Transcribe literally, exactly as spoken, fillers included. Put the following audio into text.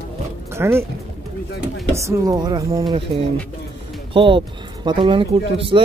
Qani, bismillahirrohmanirrohim. Xo'p, motorlarni ko'rib turibsizlar.